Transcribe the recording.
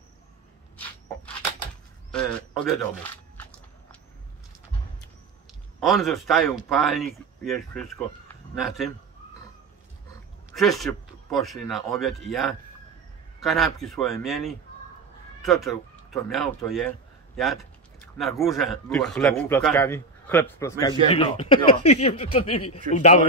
Obiadową. On zostawił palnik, wiesz, wszystko na tym. Wszyscy poszli na obiad i ja. Kanapki swoje mieli. Co to miał, to je, jadł. Na górze była Chleb z stołówka. plackami. Chleb z plackami. Udawał.